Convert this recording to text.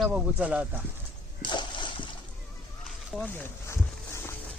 बघू चला आता.